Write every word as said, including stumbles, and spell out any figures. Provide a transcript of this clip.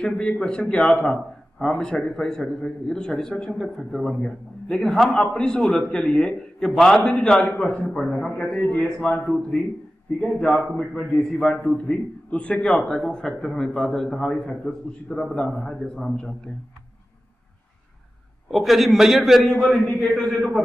पे ये क्वेश्चन क्या था, हाँ, सेटिस्फाई सेटिस्फाई, ये तो सेटिस्फेक्शन का फैक्टर बन गया। लेकिन हम अपनी सहूलत के लिए कि बाद में जो जाके क्वेश्चन पढ़ना है, हम कहते हैं J S one two three, ठीक है, job commitment J C one two three, तो उससे क्या होता है कि वो फैक्टर हमें पता चलता है, हाँ, ये फैक्टर उसी तरह बना रहा है जैसा हम चाहते हैं। ओके जी, measured variable indicators, ये तो।